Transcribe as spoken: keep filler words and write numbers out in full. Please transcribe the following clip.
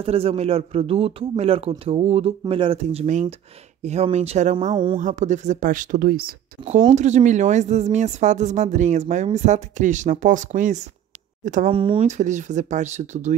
Trazer o melhor produto, o melhor conteúdo, o melhor atendimento, e realmente era uma honra poder fazer parte de tudo isso. Encontro de milhões das minhas fadas madrinhas, Mayumi Sato e Krishna, posso com isso? Eu estava muito feliz de fazer parte de tudo.